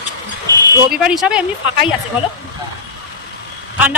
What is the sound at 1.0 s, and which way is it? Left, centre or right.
Speech, centre.